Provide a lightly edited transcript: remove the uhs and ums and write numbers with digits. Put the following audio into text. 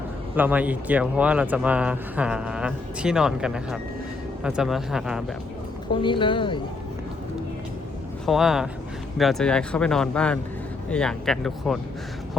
เรามาอีเกียเพราะว่าเราจะมาหาที่นอนกันนะครับ เราจะมาหาแบบพวกนี้เลย เพราะว่าเดี๋ยวจะย้ายเข้าไปนอนบ้านอย่างกันทุกคนเพราะ